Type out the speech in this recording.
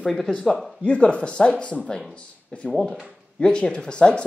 Free because you've got to forsake some things if you want it. You actually have to forsake some.